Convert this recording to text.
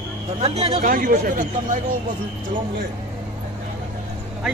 कहाँ की वो शादी?